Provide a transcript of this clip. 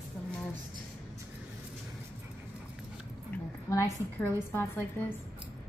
The most, when I see curly spots like this,